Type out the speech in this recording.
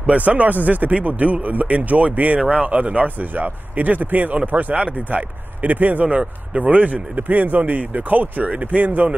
But some narcissistic people do enjoy being around other narcissists, y'all. It just depends on the personality type. It depends on the religion. It depends on the culture. It depends on